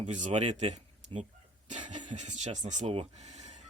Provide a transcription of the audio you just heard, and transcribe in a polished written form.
Зварити, ну, чесне слово.